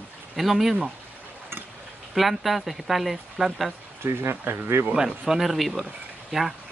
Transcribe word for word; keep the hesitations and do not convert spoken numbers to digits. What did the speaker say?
Es lo mismo. Plantas, vegetales, plantas. Se dicen herbívoros. Bueno, son herbívoros. Ya.